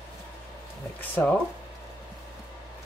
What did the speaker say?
Like so.